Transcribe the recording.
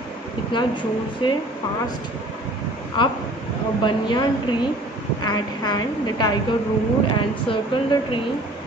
इतना जोर से, fast. Up a banyan tree at hand, the tiger roared and circled the tree.